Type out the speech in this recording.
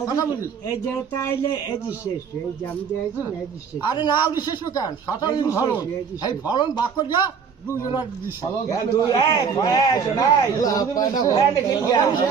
কথা বুঝিস? এই যে তাইলে এদি শেষ, এই যে আমি দিয়েছি না, এদি শেষ। আরে না, উনি শেষ কেন? 47 ফলন, এই ফলন বাক করিয়া দুজনের দিছে। দুই এক।